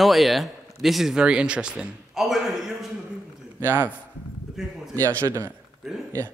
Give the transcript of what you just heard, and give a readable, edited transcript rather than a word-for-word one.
Know what, yeah? This is very interesting. Oh, wait, no, you haven't shown the ping pong table. Yeah, I have. The ping pong table? Yeah, I showed them it. Really? Yeah.